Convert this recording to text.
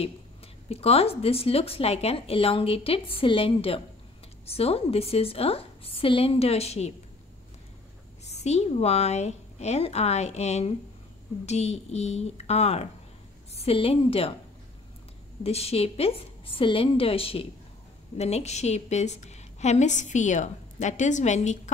Because this looks like an elongated cylinder. So this is a cylinder shape. C-Y-L-I-N-D-E-R, cylinder. This shape is cylinder shape. The next shape is hemisphere. That is when we